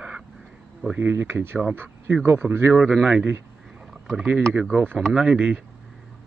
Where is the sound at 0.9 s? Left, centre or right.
Right.